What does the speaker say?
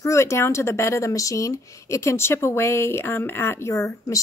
Screw it down to the bed of the machine, it can chip away at your machine.